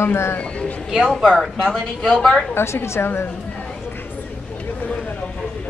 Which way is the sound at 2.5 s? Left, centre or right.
Left.